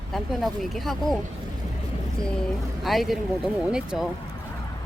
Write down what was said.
남편하고 얘기하고 이제 아이들은 뭐 너무 원했죠.